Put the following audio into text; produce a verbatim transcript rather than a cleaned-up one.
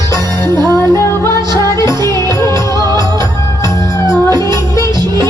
ভালোবাসার চেয়েও অনেক বেশি।